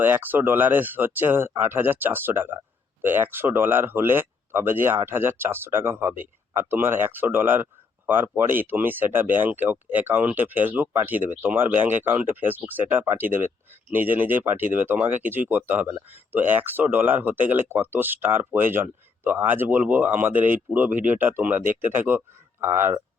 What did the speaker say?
100 ডলারে হচ্ছে 8400 টাকা। তো 100 ডলার হলে তবে যে 8400 টাকা হবে। আর তোমার 100 ডলার হওয়ার পরেই তুমি সেটা ব্যাঙ্ক অ্যাকাউন্টে ফেসবুক পাঠিয়ে দেবে, তোমার ব্যাঙ্ক অ্যাকাউন্টে ফেসবুক সেটা পাঠিয়ে দেবে, নিজে নিজেই পাঠিয়ে দেবে, তোমাকে কিছুই করতে হবে না। তো 100 ডলার হতে গেলে কত স্টার প্রয়োজন, তো আজ বলবো। আমাদের এই পুরো ভিডিওটা তোমরা দেখতে থাকো। আর।